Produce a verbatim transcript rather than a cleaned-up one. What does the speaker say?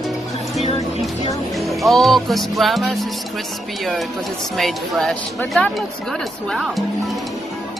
Crispier, juicier. Oh, because Grandma's is crispier because it's made fresh. But that looks good as well.